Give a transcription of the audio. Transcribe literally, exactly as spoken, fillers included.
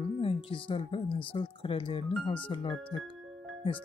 En güzel ve en özel karelerini hazırladık.